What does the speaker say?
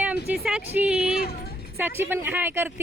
आमची साक्षी, साक्षी पण हाय करते.